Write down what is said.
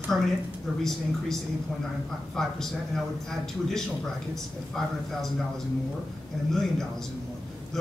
Permanent, the recent increase to 8.95%, and I would add two additional brackets at $500,000 and more and $1 million and more.